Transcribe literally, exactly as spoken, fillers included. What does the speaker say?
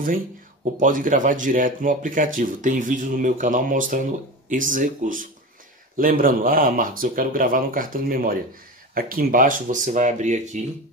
Ou pode gravar direto no aplicativo. Tem vídeo no meu canal mostrando esses recursos. Lembrando, ah, Marcos, eu quero gravar no cartão de memória. Aqui embaixo você vai abrir aqui.